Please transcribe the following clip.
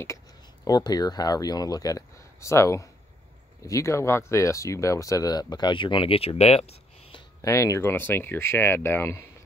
Or pier, however you want to look at it. So if you go like this, you'll be able to set it up because you're going to get your depth and you're going to sink your shad down.